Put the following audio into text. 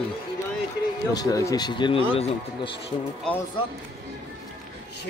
Arkadaşlar erkek şekerine biraz antıklaşmış ama. Azap.